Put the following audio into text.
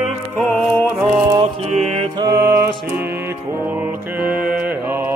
Velttona tietäsi kulkea.